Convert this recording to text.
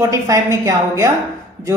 45 में क्या हो गया, जो